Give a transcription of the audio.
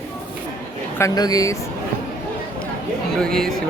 കണ്ടു ഗീസ്, കണ്ടു ഗീസ്.